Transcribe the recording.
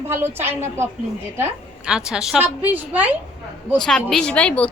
ভালো China poplin যেটা। আচ্ছা, সব 26 বাই 26 বাই।